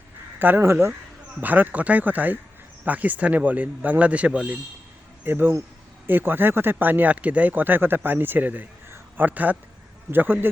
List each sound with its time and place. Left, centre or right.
0.3 s speech: right
1.4 s speech: right
5.2 s speech: right
8.9 s a sound: right
10.1 s speech: right